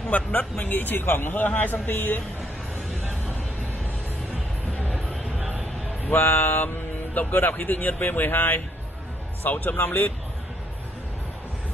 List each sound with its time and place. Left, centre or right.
0.1 s a man's voice: left
1.3 s a man's voice: left
6.0 s a man's voice: left